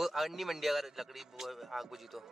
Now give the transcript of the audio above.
अन्नी मंडी अगर लकड़ी आग बुझी तो।